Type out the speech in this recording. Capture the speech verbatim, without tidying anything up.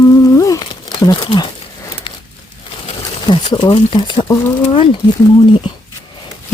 ย คุณค่ะ ตาสะออนตาสะออนเห็ดหมูนี่